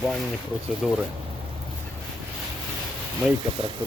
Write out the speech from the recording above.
Ванні процедури. Мийка трактор.